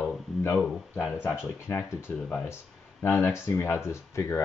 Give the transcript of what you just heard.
Know that it's actually connected to the device. Now the next thing we have to figure